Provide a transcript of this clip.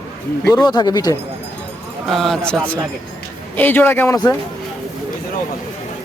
গরুও থাকে বিটে। আচ্ছা আচ্ছা, এই জোড়া কেমন আছে?